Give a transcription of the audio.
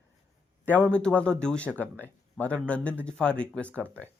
त्यामुळे मी तुम्हाला तो देऊ शकत नाही. मात्र नंदिनी त्याची फार रिक्वेस्ट करताय.